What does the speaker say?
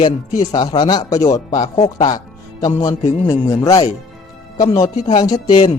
ยนที่สาธารณประโยชน์ป่าโคกตากจำนวนถึง 10,000 ไร่ กำหนดทิศทางชัดเจน